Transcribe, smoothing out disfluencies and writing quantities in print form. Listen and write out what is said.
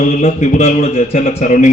రోజుల్లో త్రిపురాలు కూడా జడ్చర్లకు సరౌండింగ్.